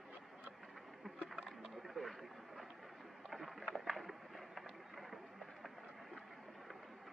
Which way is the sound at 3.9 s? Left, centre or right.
Centre.